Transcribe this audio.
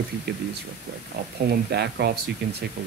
A peek at these real quick. I'll pull them back off so you can take a